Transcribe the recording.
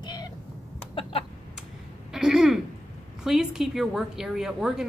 Please keep your work area organized.